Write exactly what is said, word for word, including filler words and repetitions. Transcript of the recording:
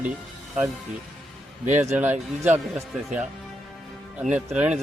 ખાબકી, બે જણા ઈજાગ્રસ્ત થયા અને ત્રણ.